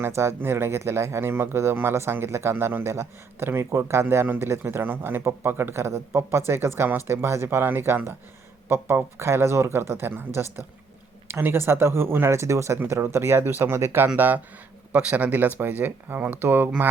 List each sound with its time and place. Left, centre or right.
0.0 s speech: right
9.1 s speech: right
13.7 s speech: right
14.2 s speech: right